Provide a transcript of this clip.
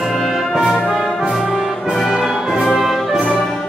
(no speech)